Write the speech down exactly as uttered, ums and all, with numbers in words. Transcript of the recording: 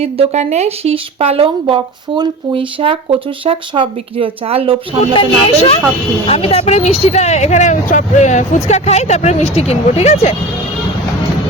দোকানে শীষ পালং, বকফুল, পুঁই শাক, কচু শাক সব বিক্রি হচ্ছে। আর লোভ সামলাতে না পেরে সব কিনে আমি তারপরে মিষ্টিটা এখানে চপ, ফুচকা খাই, তারপরে মিষ্টি কিনবো, ঠিক আছে?